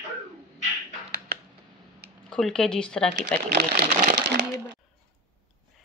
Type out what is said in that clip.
खुल के जिस तरह की पैकिंग निकली।